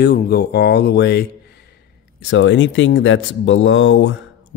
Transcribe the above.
And go all the way. So anything that's below